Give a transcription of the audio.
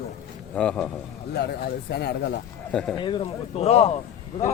ಹಾಂ ಹಾಂ ಹಾಂ. ಅಲ್ಲಿ ಸೇನೆ ಅಡಗಲ್ಲ.